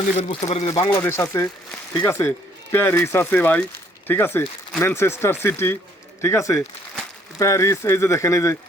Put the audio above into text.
নেবেন বুঝতে পারবেন যে বাংলাদেশ আছে, ঠিক আছে, প্যারিস আছে ভাই, ঠিক আছে, ম্যানচেস্টার সিটি, ঠিক আছে, প্যারিস। এই যে দেখেন, এই যে।